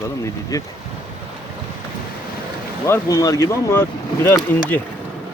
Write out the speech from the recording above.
Bakalım ne diyecek. Var bunlar gibi ama biraz ince.